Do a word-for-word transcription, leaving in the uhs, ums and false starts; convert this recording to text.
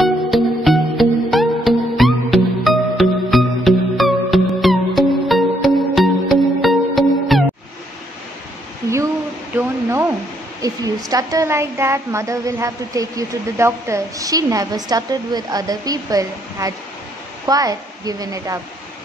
You don't know. If you stutter like that, mother will have to take you to the doctor. She never stuttered with other people, had quite given it up.